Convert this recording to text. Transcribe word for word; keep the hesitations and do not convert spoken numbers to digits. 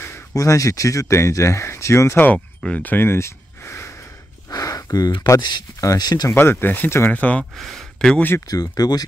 울산시 지주 때 이제 지원 사업을 저희는 그 받, 아, 신청 받을 때 신청을 해서 백오십 주, 백오십.